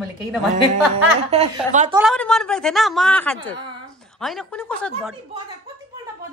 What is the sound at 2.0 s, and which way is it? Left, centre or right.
A woman's voice, centre.